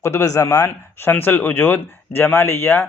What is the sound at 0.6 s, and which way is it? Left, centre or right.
A man's voice, left.